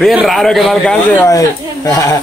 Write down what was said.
Bien raro que no alcance, vaya.